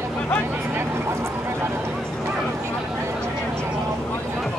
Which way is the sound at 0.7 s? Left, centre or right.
Right.